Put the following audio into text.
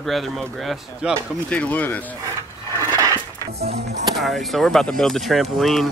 I'd rather mow grass. Jeff, come and take a look at this. All right, so we're about to build the trampoline.